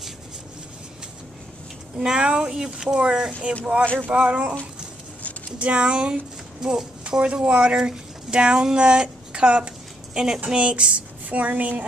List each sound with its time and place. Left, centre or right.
2.0 s speech: right
5.6 s a woman's voice: right
10.4 s speech: right
11.2 s a woman's voice: right